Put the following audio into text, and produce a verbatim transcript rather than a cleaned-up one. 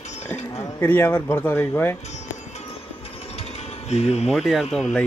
क्रिया पर भरतो रही गए। बीजू मोटी यार तो લઈ।